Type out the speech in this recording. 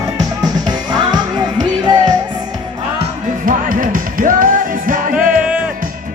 I'm your Venus, I'm your fire, your desire.